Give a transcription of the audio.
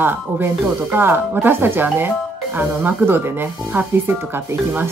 お弁当とか、私たちはね、マクドでね、ハッピーセット買っていきまし